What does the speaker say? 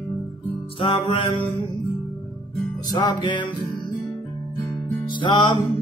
Stop rambling, stop gambling, stop.